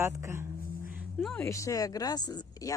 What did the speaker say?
Ну і ще якраз я.